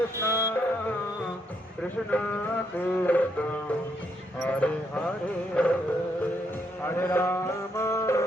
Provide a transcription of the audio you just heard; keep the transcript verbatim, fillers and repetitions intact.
Krishna Krishna Krishna Hare Hare, Hare Rama.